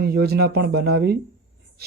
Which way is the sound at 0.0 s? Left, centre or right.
Right.